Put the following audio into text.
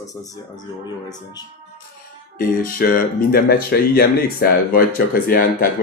Az jó érzés. És minden meccsre így emlékszel? Vagy csak az ilyen, tehát